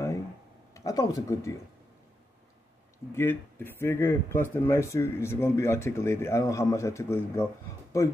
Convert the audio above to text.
I thought it was a good deal. You get the figure plus the Mechsuit is going to be articulated. I don't know how much articulated go, but